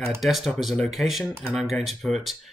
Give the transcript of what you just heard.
Desktop as a location, and I'm going to put